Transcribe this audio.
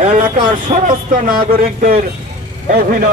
এলাকার সমস্ত নাগরিকদের অভিনন্দন।